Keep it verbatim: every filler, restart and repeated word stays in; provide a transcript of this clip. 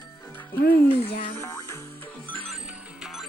Ölmeyeceğim.